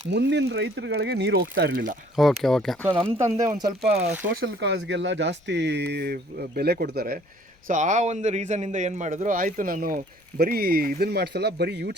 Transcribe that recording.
ಮುಂದಿನ ರೈತರುಗಳಿಗೆ ನೀರು ಹೋಗ್ತಾ ಇರಲಿಲ್ಲ. Okay okay so ನಮ್ಮ ತಂದೆ ಒಂದು ಸ್ವಲ್ಪ ಸೋಷಲ್ ಕಾಸ್ಗೆಲ್ಲ ಜಾಸ್ತಿ ಬೆಲೆ ಕೊಡ್ತಾರೆ. ಸೊ ಆ ಒಂದು ರೀಸನ್ನಿಂದ ಏನು ಮಾಡಿದ್ರು, ಆಯಿತು, ನಾನು ಬರೀ ಇದನ್ನ ಮಾಡ್ಸಲ್ಲ, ಬರೀ ಯು.